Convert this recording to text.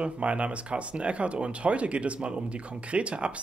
Mein Name ist Carsten Eckert und heute geht es mal um die konkrete